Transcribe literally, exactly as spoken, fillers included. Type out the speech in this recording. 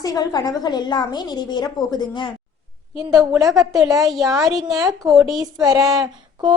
ஆசைகள், கனவுகள் எல்லாமே நிறைவேற போகுதுங்க. இந்த உலகத்துல யாருங்க கோடீஸ்வரன்?